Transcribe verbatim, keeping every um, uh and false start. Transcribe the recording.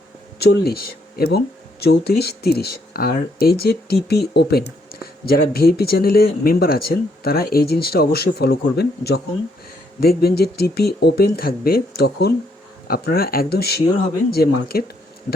চল্লিশ এবং চৌত্রিশ তিরিশ। আর এই যে টিপি ওপেন, যারা ভিআইপি চ্যানেলে মেম্বার আছেন তারা এই জিনিসটা অবশ্যই ফলো করবেন। যখন দেখবেন যে টিপি ওপেন থাকবে তখন আপনারা একদম শিওর হবেন যে মার্কেট।